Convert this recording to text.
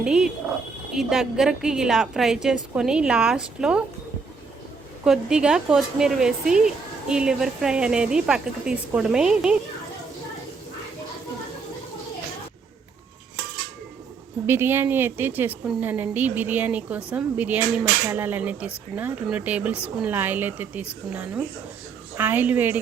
ఈ దగ్గరకి ఇలా ఫ్రై చేసుకొని లాస్ట్లో కొద్దిగా కొత్తిమీర వేసి ఈ లివర్ ఫ్రై అనేది పక్కకు తీసుకోవడమే. బిర్యానీ అయితే చేసుకుంటున్నానండి. బిర్యానీ కోసం బిర్యానీ మసాలాలన్నీ తీసుకున్నా. 2 టేబుల్ స్పూన్ల ఆయిల్ అయితే తీసుకున్నాను. ఆయిల్ వేడి.